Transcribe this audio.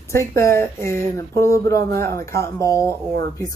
Take that and put a little bit on that on a cotton ball or a piece